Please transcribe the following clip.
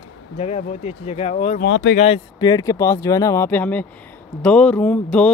जगह है, बहुत ही अच्छी जगह है। और वहाँ पे गाइस पेड़ के पास जो है ना, वहाँ पे हमें दो रूम, दो।